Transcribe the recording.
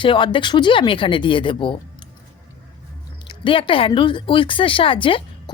সেই অর্ধেক সুজি আমি এখানে দিয়ে দেব। দিয়ে একটা হ্যান্ড উইক্সের সাহায্যে।